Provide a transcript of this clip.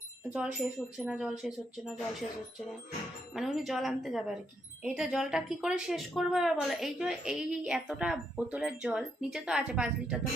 জল শেষ হচ্ছে না, জল শেষ হচ্ছে না, জল শেষ হচ্ছে না, মানে উনি জল আনতে যাবে আর কি। এইটা জলটা কি করে শেষ করবো এবার বলো? এই যে এই এতটা বোতলের জল নিচে তো আছে 5 লিটার।